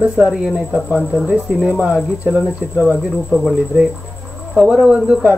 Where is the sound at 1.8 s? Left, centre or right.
Right.